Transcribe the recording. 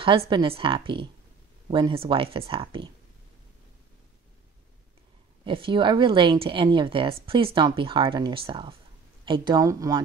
Husband is happy when his wife is happy. If you are relating to any of this, please don't be hard on yourself. I don't want